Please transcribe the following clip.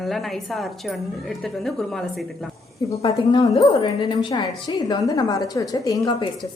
நல்லா நைஸாக அரைச்சி வந்து எடுத்துகிட்டு வந்து குருமாவில் சேர்த்துக்கலாம். இப்போ பார்த்திங்கன்னா வந்து ஒரு 2 நிமிஷம் ஆயிடுச்சு. இதில் வந்து நம்ம அரைச்சி வச்ச தேங்காய் பேஸ்ட்டு.